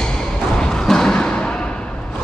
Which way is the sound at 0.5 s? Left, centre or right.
Centre.